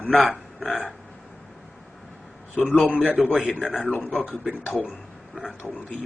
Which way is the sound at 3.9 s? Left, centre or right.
Left.